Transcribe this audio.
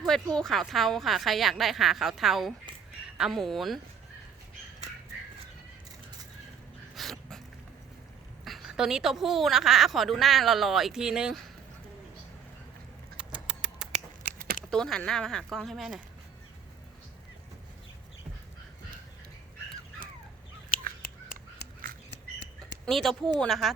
เพศผู้ขาวเทาค่ะ ใครอยากได้หาขาวเทา อาหมุน ตัวนี้ตัวผู้นะคะขอดูหน้าหล่อๆอีกทีนึง ตูนหันหน้ามาหากล้องให้แม่หน่อย นี่ตัวผู้นะคะ